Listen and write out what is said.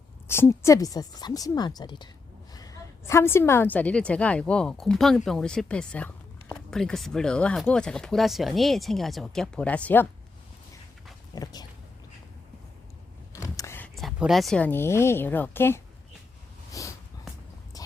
진짜 비쌌어. 30만원짜리를. 30만원짜리를 제가 이거 곰팡이병으로 실패했어요. 프링크스 블루 하고 제가 보라수연이 챙겨가지고 올게요. 보라수염. 이렇게. 자, 보라수연이 이렇게.